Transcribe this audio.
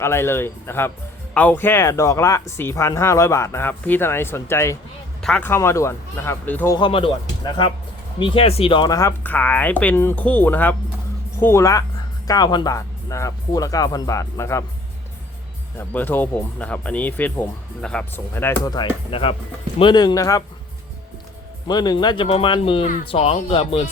อะไรเลยนะครับ เอาแค่ดอกละ 4,500 บาทนะครับ พี่ท่านไหนสนใจทักเข้ามาด่วนนะครับ หรือโทรเข้ามาด่วนนะครับ มีแค่ 4 ดอกนะครับ ขายเป็นคู่นะครับ คู่ละ 9,000 บาทนะครับ คู่ละ 9,000 บาทนะครับ เบอร์โทรผมนะครับ อันนี้เฟซผมนะครับ ส่งให้ได้ทั่วไทยนะครับ มือหนึ่งนะครับ มือหนึ่งน่าจะประมาณ12,000เกือบ